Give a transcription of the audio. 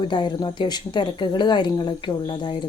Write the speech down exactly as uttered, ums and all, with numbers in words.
ഇതായിരുന്നു. അത്യാവശ്യം തിരക്കുകൾ കാര്യങ്ങളൊക്കെ ഉള്ളതായിരുന്നു.